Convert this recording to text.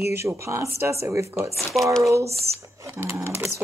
Usual pasta, so we've got spirals. This